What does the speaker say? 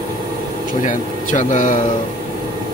首先选择。